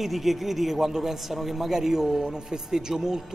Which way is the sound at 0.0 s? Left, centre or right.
Centre.